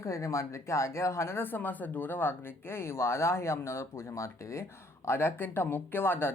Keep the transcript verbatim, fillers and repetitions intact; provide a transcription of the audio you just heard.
ಖರೀದಿ ಮಾಡಲಿಕ್ಕೆ, ಹಾಗೆ ಹಣದ ಸಮಸ್ಯೆ ದೂರವಾಗಲಿಕ್ಕೆ ಈ ವಾರಾಹಿ ಅಮ್ಮನವರ ಪೂಜೆ ಮಾಡ್ತೀವಿ. ಅದಕ್ಕಿಂತ ಮುಖ್ಯವಾದ.